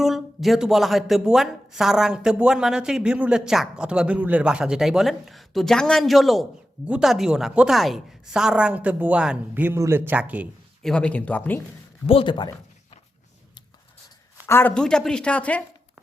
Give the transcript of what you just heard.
যেহেতু বলা হয় তেবুয়ান, সারাং তেবুয়ান মানে হচ্ছে ভীমরুলের চাক অথবা ভীমরুলের বাসা যেটাই বলেন। তো জাঙ্গান জলো, গুতা দিও না, কোথায়? সারাং তেবুয়ান, ভীমরুলের চাকে। এভাবে কিন্তু আপনি বলতে পারেন। আর দুইটা পৃষ্ঠা আছে।